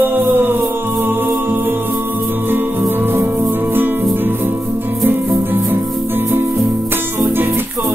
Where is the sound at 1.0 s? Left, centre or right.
Right.